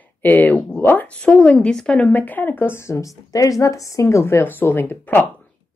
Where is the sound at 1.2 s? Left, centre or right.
Centre.